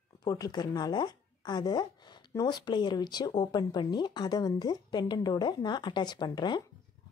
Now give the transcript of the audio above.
போட்டிருக்கறனால அதை nose player வச்சு open பண்ணி அதை வந்து பெண்டன்டோட நான் அட்டாச் பண்ணுறேன்.